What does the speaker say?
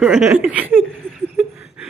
Crack.